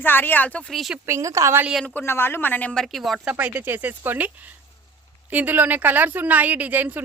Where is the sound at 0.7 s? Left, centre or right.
Centre.